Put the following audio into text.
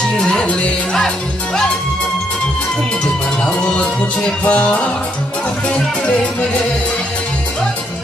Rele. De mă laud cu ce fac cu fetele mele.